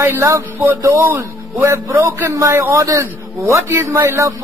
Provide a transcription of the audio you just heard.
My love for those who have broken my orders, what is my love?